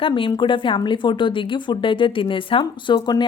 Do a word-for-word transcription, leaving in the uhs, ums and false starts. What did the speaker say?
మేము కూడా family photo దిగి ఫుడ్ అయితే తినేసాం. సో కొన్ని.